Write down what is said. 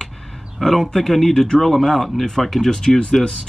I don't think I need to drill them out, and if I can just use this.